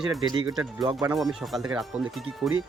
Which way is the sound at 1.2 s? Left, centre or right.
Centre.